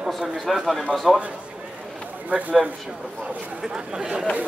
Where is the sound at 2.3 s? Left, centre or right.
Right.